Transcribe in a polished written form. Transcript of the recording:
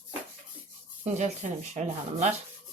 İnceltelim şöyle hanımlar.